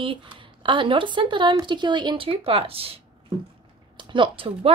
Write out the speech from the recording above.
Not a scent that I'm particularly into, but not to worry.